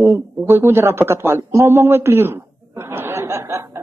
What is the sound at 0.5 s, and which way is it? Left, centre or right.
A man's voice, right.